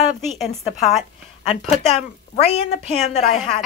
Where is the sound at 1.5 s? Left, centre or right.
Left.